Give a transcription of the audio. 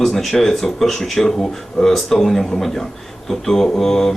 Визначається в першу чергу ставленням громадян. Тобто